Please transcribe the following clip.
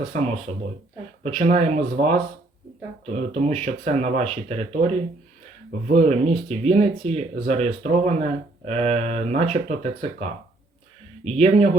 Це само собою. Так. Починаємо з вас, тому що це на вашій території. В місті Вінниці зареєстроване начебто ТЦК. І є в нього